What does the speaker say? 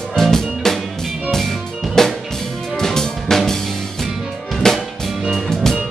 (no speech)